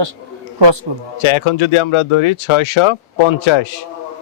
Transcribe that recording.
Cross করবে। আচ্ছা, এখন যদি আমরা ধরি 650।